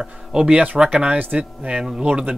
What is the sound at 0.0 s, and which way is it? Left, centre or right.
Speech, centre.